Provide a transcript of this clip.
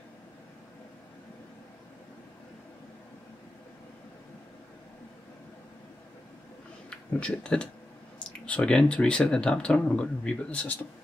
Which it did. So again, to reset the adapter, I'm going to reboot the system.